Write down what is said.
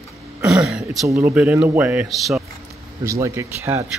It's a little bit in the way, so there's like a catch.